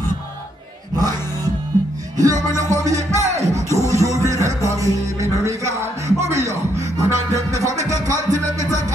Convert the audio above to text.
Hear me now, baby, hey, do you remember me? Me no regard. Maria, none of them never make a call till they get a.